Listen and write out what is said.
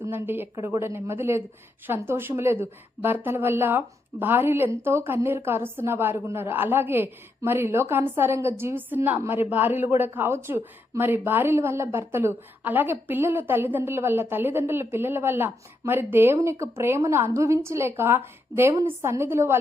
ఉందండి. ఎక్కడ కూడా నెమ్మది లేదు, సంతోషం లేదు. భర్తల వల్ల భార్యలు ఎంతో కన్నీరు కారుస్తున్న వారు ఉన్నారు. అలాగే మరి లోకానుసారంగా జీవిస్తున్న మరి భార్యలు కూడా కావచ్చు, మరి భార్యల వల్ల భర్తలు, అలాగే పిల్లలు తల్లిదండ్రుల వల్ల, తల్లిదండ్రులు పిల్లల వల్ల మరి దేవుని యొక్క ప్రేమను అనుభవించలేక దేవుని సన్నిధిలో వాళ్ళు.